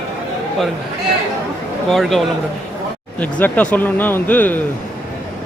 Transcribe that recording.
பாருங்கள். வாழ்க வளமுடன். எக்ஸாக்டாக சொல்லணுன்னா வந்து.